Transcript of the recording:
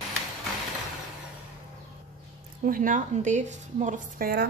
وهنا نضيف مغرف صغيرة.